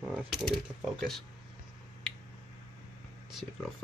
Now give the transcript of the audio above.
If I can get it to focus. Let's see if it'll